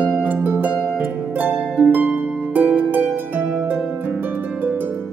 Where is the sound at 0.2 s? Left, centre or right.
Right.